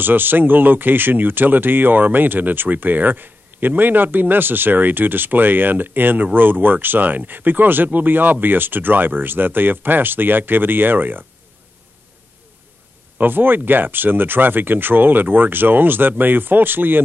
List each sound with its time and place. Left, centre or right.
0.0 s speech: right
13.2 s speech: right